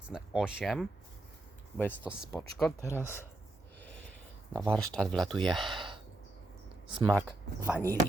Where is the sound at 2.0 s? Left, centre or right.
Centre.